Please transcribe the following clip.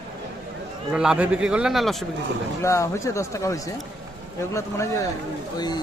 ওগুলো লাভে বিক্রি করলেন না লসে বিক্রি করলেন? এগুলা হয়েছে 10 টাকা হয়েছে। এগুলা তো মনে হয় যে ওই।